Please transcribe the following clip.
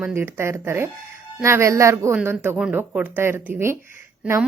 ಇಡ್ತಾ ಇರ್ತಾರೆ. ನಾವೆಲ್ಲರಿಗೂ ಒಂದೊಂದು ತೊಗೊಂಡೋಗಿ ಕೊಡ್ತಾ ಇರ್ತೀವಿ. ನಮ್ಮ.